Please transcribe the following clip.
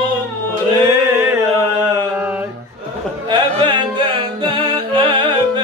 غيرك أبدا.